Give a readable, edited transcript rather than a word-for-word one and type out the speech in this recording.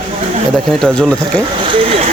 দেখেন এটা জ্বলে থাকে।